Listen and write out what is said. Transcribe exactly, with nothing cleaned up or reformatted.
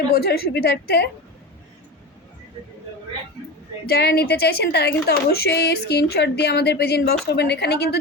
বোঝার সুবিধার্থে। যারা নিতে চাইছেন তারা কিন্তু অবশ্যই স্ক্রিনশট দিয়ে আমাদের পেজ ইনবক্স করবেন। এখানে কিন্তু।